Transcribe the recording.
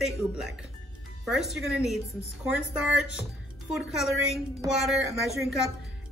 Oobleck. First, you're gonna need some cornstarch, food coloring, water, a measuring cup,